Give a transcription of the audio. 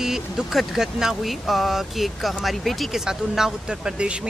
दुखद घटना हुई कि एक हमारी बेटी के साथ उन्नाव उत्तर प्रदेश में।